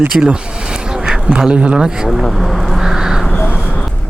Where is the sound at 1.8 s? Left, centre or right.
Centre.